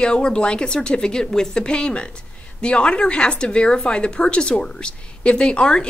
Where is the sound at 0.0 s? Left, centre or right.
Centre.